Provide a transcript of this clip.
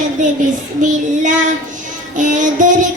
ബിസ്മില്ലാ. ഏതൊരു.